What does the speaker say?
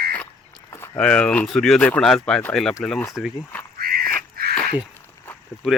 सूर्योदय पण आज पाहता येईल आपल्याला मस्तपैकी. तत्पूर्वी.